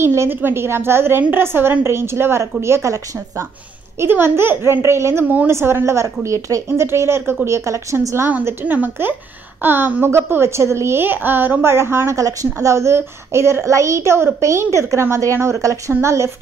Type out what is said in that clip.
15லேருந்து 20 grams, அதாவது 2.5 சவரன் ரேஞ்சில் வரக்கூடிய கலெக்ஷன்ஸ் தான். இது வந்து 2.5லேருந்து 3 சவரனில் வரக்கூடிய ட்ரே. இந்த ட்ரேயில் இருக்கக்கூடிய கலெக்ஷன்ஸ்லாம் வந்துட்டு நமக்கு முகப்பு வச்சதுலேயே ரொம்ப அழகான கலெக்ஷன். அதாவது இது லைட்டாக ஒரு பெயிண்ட் இருக்கிற மாதிரியான ஒரு கலெக்ஷன் தான். லெஃப்ட்.